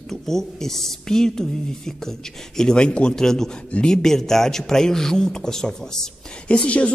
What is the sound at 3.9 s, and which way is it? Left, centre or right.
A man's voice, centre.